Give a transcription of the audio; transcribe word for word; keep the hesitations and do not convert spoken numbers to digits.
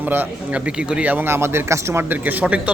আমরা বিক্রি করি এবং আমাদের কাস্টমারদেরকে সঠিক।